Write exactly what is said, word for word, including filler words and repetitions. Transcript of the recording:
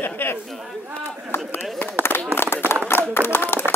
S'il te plaît.